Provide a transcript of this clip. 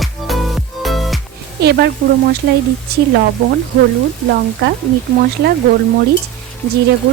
এবার গুঁড়ো মশলায় দিচ্ছি লবণ, হলুদ, লঙ্কা, মিট মশলা, গোলমরিচ, জিরে গুঁড়ো।